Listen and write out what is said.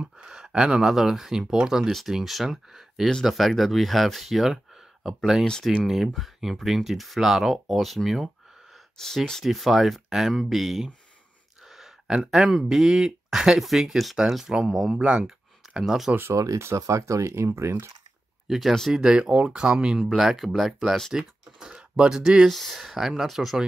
And another important distinction is the fact that we have here a plain steel nib imprinted Flaro Osmio 65 MB. And MB, I think it stands from Mont Blanc. I'm not so sure, it's a factory imprint. You can see they all come in black plastic. But this, I'm not so sure.